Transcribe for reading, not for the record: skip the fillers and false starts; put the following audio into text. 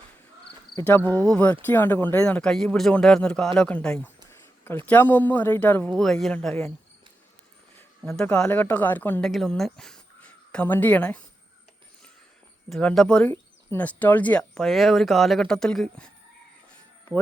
എന്നിട്ട് ആ പൂവ് പെറുക്കി കണ്ട് കൊണ്ടുപോയി കയ്യിൽ പിടിച്ച് കൊണ്ടുവരുന്നൊരു കാലമൊക്കെ ഉണ്ടായിരുന്നു. കളിക്കാൻ പോകുമ്പോൾ ഒരേറ്റാ പൂവ് കയ്യിലുണ്ടാകാൻ. അങ്ങനത്തെ കാലഘട്ടമൊക്കെ ആർക്കും ഉണ്ടെങ്കിൽ ഒന്ന് കമൻറ്റ് ചെയ്യണേ. ഇത് കണ്ടപ്പോൾ ഒരു നെസ്റ്റാൾജിയ, പഴയ ഒരു കാലഘട്ടത്തിലേക്ക്.